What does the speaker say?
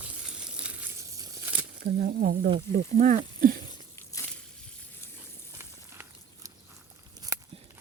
กำลังออกดอกดกมาก